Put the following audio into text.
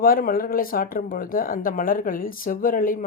அவ்வாறு மலர்களை சாற்றும் பொழுது அந்த மலர்களில் செவ்வரளி.